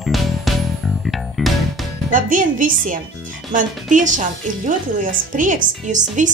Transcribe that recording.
Labdien visiem! Man tiešām ir ļoti liels prieks jūs visus.